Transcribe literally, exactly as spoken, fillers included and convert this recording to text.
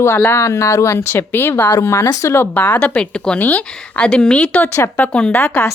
అలా అన్నారు అని చెప్పి వారు మనసులో బాధ పెట్టుకొని అది మీతో చెప్పకుండా కాస్త.